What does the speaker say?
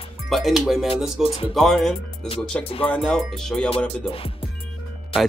But anyway, man, let's go to the garden. Let's go check the garden out and show y'all what I've been doing. All right,